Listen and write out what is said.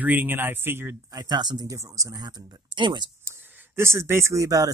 Reading it, I thought something different was going to happen. But anyways, this is basically about a